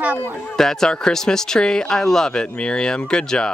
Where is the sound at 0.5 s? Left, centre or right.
Centre.